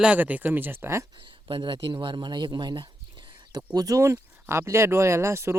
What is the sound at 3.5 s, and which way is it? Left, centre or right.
Speech, right.